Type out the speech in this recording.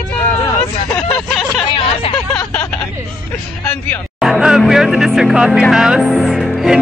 And beyond. We are at the District Coffee House in